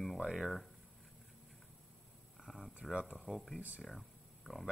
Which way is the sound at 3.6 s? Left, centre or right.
Right.